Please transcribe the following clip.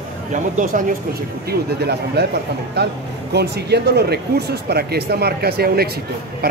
Llevamos 2 años consecutivos desde la Asamblea Departamental consiguiendo los recursos para que esta marca sea un éxito.